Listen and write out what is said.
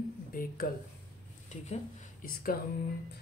बेकल, ठीक है। इसका हम